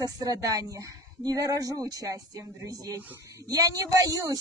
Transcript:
Сострадания, не дорожу участием друзей. Я не боюсь.